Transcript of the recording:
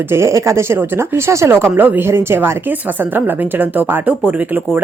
జయ ఏకాదశి రోజున పిశాచ లోకంలో విహరించే వారికి స్వతంత్రం లభించడంతో పాటు పూర్వీకులు కూడా